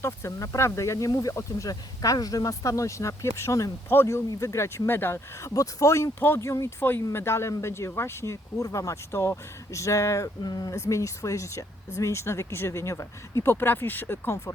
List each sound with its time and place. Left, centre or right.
0.0 s speech: left
6.1 s speech: left
10.4 s speech: left
10.8 s speech: left